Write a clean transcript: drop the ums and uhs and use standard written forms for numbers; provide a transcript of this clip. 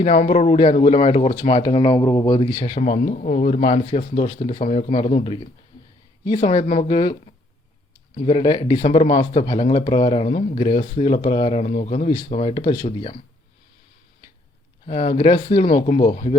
നവംബറോടുകൂടി അനുകൂലമായിട്ട് കുറച്ച് മാറ്റങ്ങൾ നവംബർ പകുതിക്ക് ശേഷം വന്നു. ഒരു മാനസിക സന്തോഷത്തിന്റെ സമയമൊക്കെ നടന്നുകൊണ്ടിരിക്കുന്നു. ഈ സമയത്ത് നമുക്ക് ഇവരുടെ ഡിസംബർ മാസത്തെ ഫലങ്ങളെപ്രകാരമാണെന്നും ഗ്രഹസ്ഥിതികൾ എപ്രകാരമാണെന്നും ഒക്കെ ഒന്ന് വിശദമായിട്ട് പരിശോധിക്കാം. ഗ്രഹസ്ഥിതികൾ നോക്കുമ്പോൾ ഇവർ